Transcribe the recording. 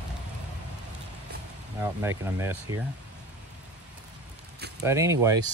Out making a mess here. But anyway,